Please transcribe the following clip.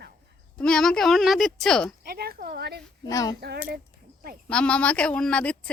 তুমি আমাকে ওড়না দিচ্ছ? দেখো অনেক নাও। ধরনের মাম্মা আমাকে ওড়না দিচ্ছে।